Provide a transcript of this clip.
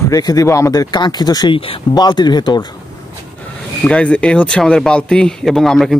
রেখে দিব আমাদের কাঙ্ক্ষিত সেই বালতির ভেতর। গাইজ, এই হচ্ছে আমাদের বালতি এবং আমরা কিন্তু